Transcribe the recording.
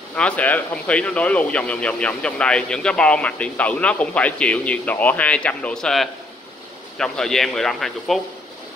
Nó sẽ không khí nó đối lưu vòng vòng vòng vòng trong đây. Những cái bo mạch điện tử nó cũng phải chịu nhiệt độ 200 độ C trong thời gian 15-20 phút.